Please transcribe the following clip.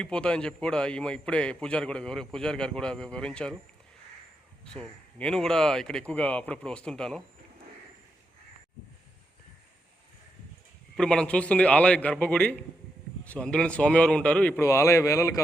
పోతాయని చెప్పి కూడా ఈమె ఇప్పుడే పూజారి గారు కూడా వివరించారు. సో నేను కూడా ఇక్కడ ఎక్కువగా అప్పుడప్పుడు వస్తుంటాను. ఇప్పుడు మనం చూస్తుంది ఆలయ గర్భగుడి. సో అందులోని స్వామివారు ఉంటారు. ఇప్పుడు ఆలయ వేళల.